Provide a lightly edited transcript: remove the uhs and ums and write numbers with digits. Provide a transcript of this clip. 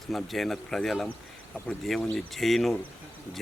జైనథ్ ప్రజలం. అప్పుడు దేవుని జైనూర్.